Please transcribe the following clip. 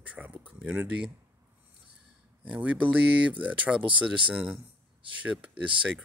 Tribal community. And we believe that tribal citizenship is sacred.